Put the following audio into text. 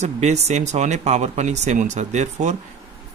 Base same छ भने power पनि सेम हुन्छ। देयरफोर।